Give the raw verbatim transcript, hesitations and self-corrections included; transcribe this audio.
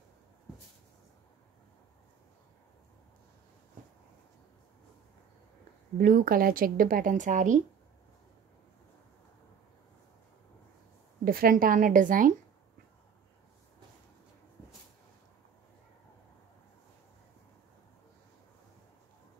Blue colour checked pattern saree, டிஃப்ரெண்ட்டான design.